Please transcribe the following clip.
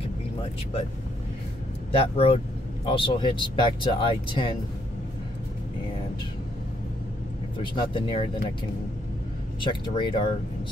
Could be much, but that road also hits back to I-10, and if there's nothing there, then I can check the radar and